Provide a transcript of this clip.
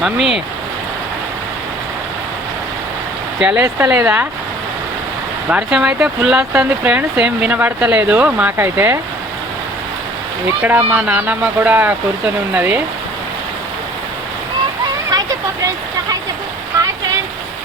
Mummy చలేస్తలేదా? వర్షం అయితే full వస్తుంది ఫ్రెండ్స్, ఏం వినబడతలేదు మాకైతే. ఇక్కడ మా నాన్నమ్మ కూడా కూర్చొని ఉన్నది. హాయ్ చెప్పు ఫ్రెండ్స్, హాయ్ చెప్పు, హాయ్ ఫ్రెండ్స్.